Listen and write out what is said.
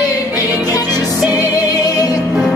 Baby, can't you see?